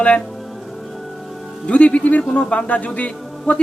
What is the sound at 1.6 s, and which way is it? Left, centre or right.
Speech, left.